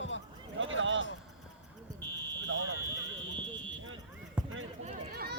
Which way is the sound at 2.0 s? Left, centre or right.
Centre.